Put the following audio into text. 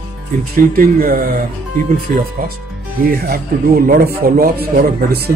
In treating people free of cost. We have to do a lot of follow-ups, a lot of medicine.